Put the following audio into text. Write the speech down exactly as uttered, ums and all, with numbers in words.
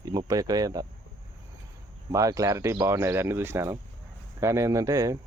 ఈ ముప్పై ఒక్క వెయ్యి అంట. బాగా క్లారిటీ బాగున్నది, అన్నీ చూసినాను. కానీ ఏంటంటే.